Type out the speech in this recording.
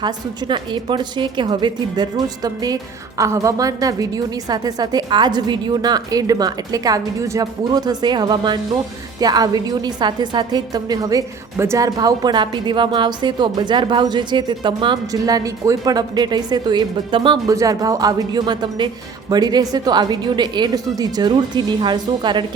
ખાસ સૂચના એ પણ છે કે હવેથી દરરોજ તમને આ હવામાનના વિડીયોની સાથે સાથે આ જ વિડીયોના એન્ડમાં, એટલે કે આ વિડીયો જ્યાં પૂરો થશે હવામાનનો, ત્યાં આ વિડીયોની સાથે સાથે જ તમને હવે બજાર ભાવ પણ આપી દેવામાં આવશે. તો બજાર ભાવ જે છે તે તમામ જિલ્લાની કોઈ પણ અપડેટ હશે તો એ તમામ બજાર ભાવ આ વિડીયોમાં તમને મળી રહેશે. તો આ વિડીયોને એન્ડ સુધી જરૂરથી નિહાળશો, કારણ કે